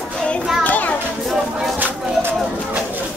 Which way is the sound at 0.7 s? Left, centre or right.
Left.